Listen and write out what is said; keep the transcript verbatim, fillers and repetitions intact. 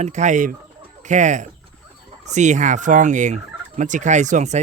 มันไข่แค่สี่ห้าฟองเอง มันสิไข่ช่วง